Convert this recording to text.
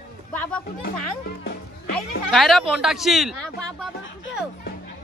बाबा कुठे सांग, आई रे सांग. काय रे, फोन टाकशील. हा, बाबा कुठं?